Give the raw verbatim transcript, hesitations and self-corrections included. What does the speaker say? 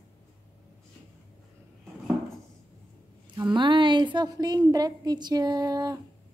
Amai, zo flink, Bradleytje.